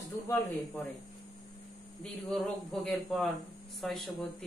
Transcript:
দুর্বল হয়ে পড়ে। দীর্ঘ রোগ ভোগের পর 632।